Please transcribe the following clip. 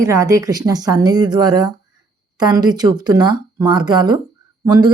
రాధేకృష్ణ సన్నిధి ద్వారా తండ్రి చూపుతున్న మార్గాలు. ముందుగా.